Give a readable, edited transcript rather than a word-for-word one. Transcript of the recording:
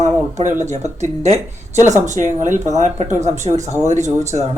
ഉൾപ്പെടെയുള്ള ജപത്തിന്റെ ചില സംശയങ്ങളിൽ പ്രധാനപ്പെട്ട ഒരു സംശയം ഒരു സഹോദരി ചോദിച്ചതാണ്.